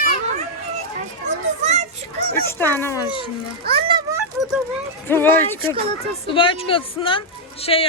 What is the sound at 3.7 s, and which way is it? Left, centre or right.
Music, centre.